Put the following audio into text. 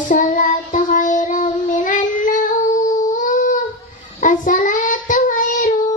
As-salatu khairum minan naum. As-salatu khairum.